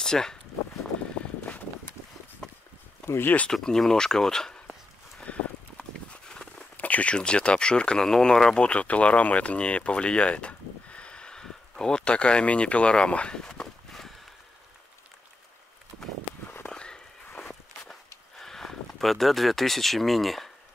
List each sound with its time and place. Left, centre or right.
0.0 s speech: centre
3.5 s speech: centre
5.3 s clip-clop: left
6.0 s a sound: centre
6.8 s speech: left; by 8.6 s centre
8.6 s speech: left
16.6 s a sound: centre
17.4 s walk: centre
18.4 s speech: centre